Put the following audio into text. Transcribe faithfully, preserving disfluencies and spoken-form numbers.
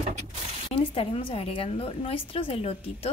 También estaremos agregando nuestros elotitos.